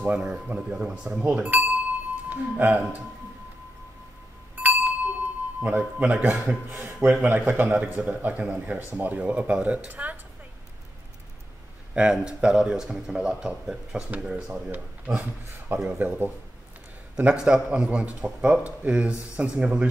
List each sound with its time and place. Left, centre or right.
0.0 s speech: centre
1.2 s speech: right
4.6 s wind chime: right
5.6 s speech: right
6.7 s speech: right
7.7 s speech: centre
11.9 s speech: centre
15.7 s speech: right
17.2 s speech: centre